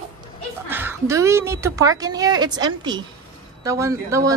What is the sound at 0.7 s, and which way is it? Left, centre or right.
A woman's voice, centre.